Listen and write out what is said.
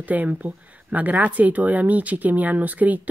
Tempo, ma grazie ai tuoi amici che mi hanno scritto.